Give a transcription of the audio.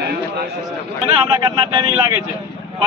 हमरा कितना टाइमिंग लागै छै।